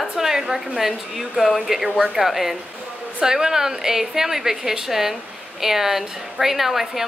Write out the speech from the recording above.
That's when I would recommend you go and get your workout in. So I went on a family vacation, and right now my